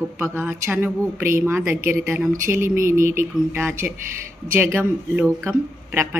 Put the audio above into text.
గొప్పగా, చనువు ప్రేమ దగ్గరితనం, చెలిమే నీటికుంట, జగం లోకం ప్రపంచం.